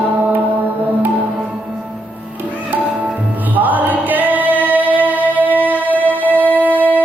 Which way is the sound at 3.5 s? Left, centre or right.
Right.